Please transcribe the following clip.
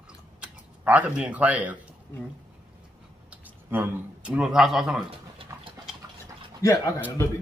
I could be in class. You want hot sauce on it? Yeah, okay, a little bit.